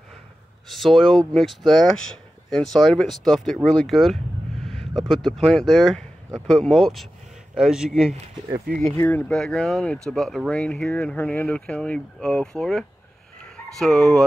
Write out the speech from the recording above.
Soil mixed with ash inside of it, stuffed it really good. I put the plant there. I put mulch. As you can, if you can hear in the background, it's about to rain here in Hernando County, Florida. So